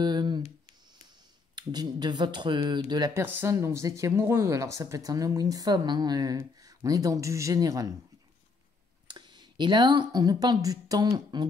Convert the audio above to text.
De la personne dont vous étiez amoureux. Alors, ça peut être un homme ou une femme, hein, on est dans du général. Et là, on nous parle du temps. On